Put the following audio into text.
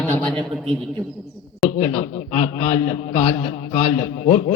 വരമ്പ് തിരിക്കും. ഓർക്കണം ആ കാലം, കാലം, കാലം. ഓർക്കണം.